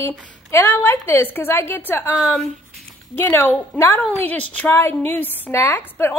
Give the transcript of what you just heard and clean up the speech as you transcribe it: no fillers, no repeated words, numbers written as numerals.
And I like this because I get to, you know, not only just try new snacks, but